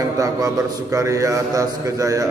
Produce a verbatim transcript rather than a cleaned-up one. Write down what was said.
Yang takwa bersukaria atas kejayaan.